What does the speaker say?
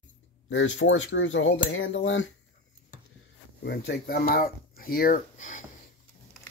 There's 4 screws to hold the handle in. We're going to take them out here.